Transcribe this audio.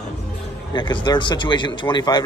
Yeah, because their situation at 25.